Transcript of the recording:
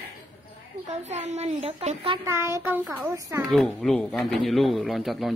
Enggak usah mendekat, dekat aja, kamu enggak usah. Lu, kambingnya lu loncat-loncat.